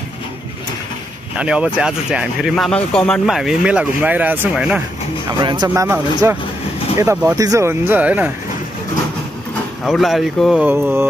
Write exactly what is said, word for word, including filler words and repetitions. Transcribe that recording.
अनि अब चाहिँ आज चाहिँ हामी फेरि मामाको कमान्डमा हामी मेला घुम्न आइरहेको छौँ होइन। हाम्रो ह्यान्डसम मामा हुनुहुन्छ, यता भतिजो हुनुहुन्छ होइन। हौलारीको।